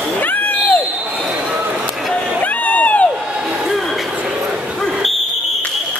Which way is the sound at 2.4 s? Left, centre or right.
Left.